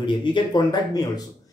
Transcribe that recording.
Video. You can contact me also.